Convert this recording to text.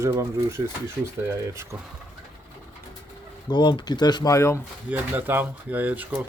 Podejrzewam, że już jest i szóste jajeczko. Gołąbki też mają, jedne tam jajeczko.